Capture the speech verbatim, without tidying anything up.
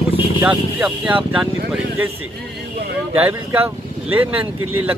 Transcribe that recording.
कुछ जासूसी अपने आप जाननी पड़ेगी। जैसे डायबिटीज का लेमैन के लिए।